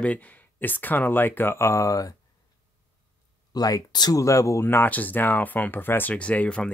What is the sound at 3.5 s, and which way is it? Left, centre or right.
Speech, left.